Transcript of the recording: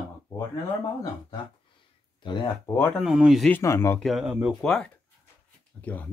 A porta não é normal não, tá? Tá vendo? A porta não existe normal. Aqui é o meu quarto. Aqui, ó.